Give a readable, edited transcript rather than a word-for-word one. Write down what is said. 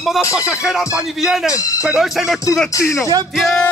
Modas pasajeras van y vienen, pero ese no es tu destino. ¡Tiempo!